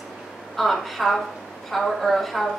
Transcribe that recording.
Have power or have